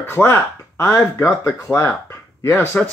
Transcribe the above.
Clap. I've got the clap. Yes, that's